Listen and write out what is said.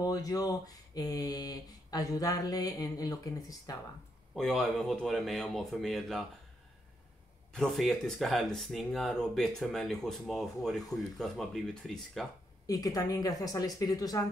Apoyo, ayudarle en lo que necesitaba. Och jag har även fått vara med om att förmedla profetiska hälsningar och bett för människor som har varit sjuka som har blivit friska. Y que también gracias al Espíritu Santo.